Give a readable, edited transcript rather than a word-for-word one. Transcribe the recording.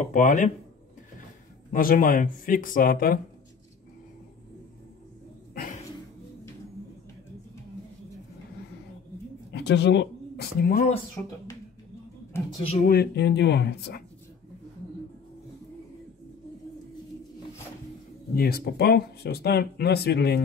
Попали. Нажимаем фиксатор. Тяжело снималось, что-то тяжело и одевается. Есть, попал. Все, ставим на сверление.